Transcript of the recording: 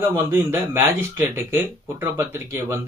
வந்து இந்த மேஜிஸ்ட்ரேட்டுக்கு குற்றப்பத்திரிகையை வந்து